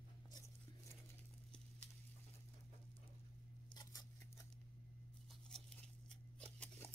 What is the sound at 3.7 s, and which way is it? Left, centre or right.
Scissors, centre.